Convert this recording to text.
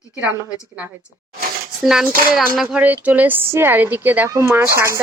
কি কি রান্না হয়েছে কি না হয়েছে। স্নান করে রান্নাঘরে চলে এসেছি, আর এদিকে দেখো মা শাক।